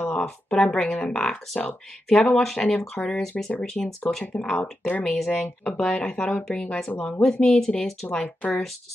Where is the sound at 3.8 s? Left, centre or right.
Left.